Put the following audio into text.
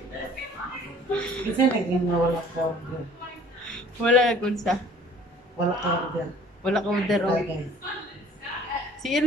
Kasi naging wala ka order. Wala na kunsa. Wala ka order. Wala ka order oh. Tagay. Si.